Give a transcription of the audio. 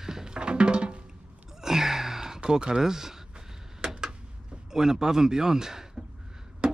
Cord cutters went above and beyond.